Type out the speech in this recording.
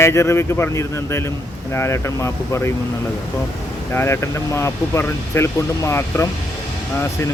Major രവിക്ക് പറഞ്ഞിരുന്നു എന്തായാലും ലാലേട്ടൻ മാപ്പ് പറയുമെന്നുള്ളത്. അപ്പോൾ ലാലേട്ടന്റെ മാപ്പ് പറഞ്ഞാൽ കൊണ്ട് മാത്രം ആ സിനിമ.